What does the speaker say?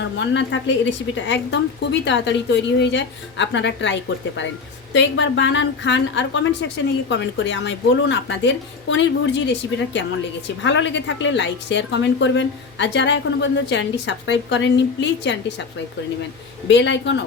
মন না থাকলে এই রেসিপিটা একদম খুবই তাড়াতাড়ি তৈরি হয়ে যায়, আপনারা ট্রাই করতে পারেন। তো একবার বানান, খান আর কমেন্ট সেকশানে গিয়ে কমেন্ট করে আমায় বলুন আপনাদের পনির ভুর্জি রেসিপিটা কেমন লেগেছে। ভালো লেগে থাকলে like, share, comment করবেন। আর যারা এখনও পর্যন্ত চ্যানেলটি সাবস্ক্রাইব করেননি, প্লিজ চ্যানেলটি সাবস্ক্রাইব করে নেবেন, বেল আইকন।